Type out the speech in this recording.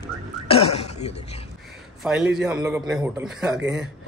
ये देखिए, फाइनली जी हम लोग अपने होटल में आ गए हैं।